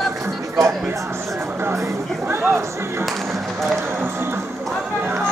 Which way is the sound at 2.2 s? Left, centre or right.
Right.